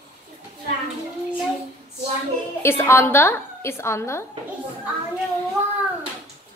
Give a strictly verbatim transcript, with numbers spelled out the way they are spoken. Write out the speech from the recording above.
It's on the. It's on the. It's on the wall.